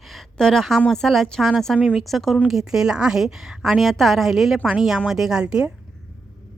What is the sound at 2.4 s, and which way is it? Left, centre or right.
A woman's voice, centre.